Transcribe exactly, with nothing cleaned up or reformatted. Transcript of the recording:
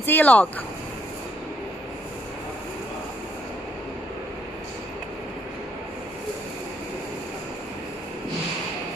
Zilog.